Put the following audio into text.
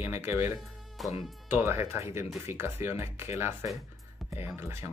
Tiene que ver con todas estas identificaciones que él hace en relación.